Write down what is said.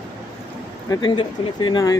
I think the Filipina.